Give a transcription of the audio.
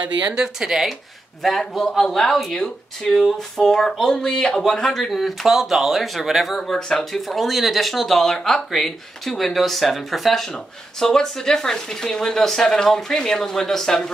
By the end of today, that will allow you to, for only $112 or whatever it works out to, for only an additional dollar, upgrade to Windows 7 Professional. So what's the difference between Windows 7 Home Premium and Windows 7